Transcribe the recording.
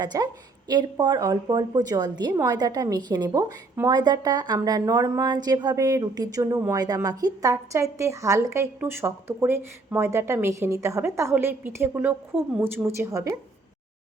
যায়। এরপর অল্প অল্প জল দিয়ে ময়দাটা মেখে নেব। ময়দাটা আমরা নর্মাল যেভাবে রুটির জন্য ময়দা মাখি তার চাইতে হালকা একটু শক্ত করে ময়দাটা মেখে নিতে হবে, তাহলে পিঠেগুলো খুব মুচমুচে হবে।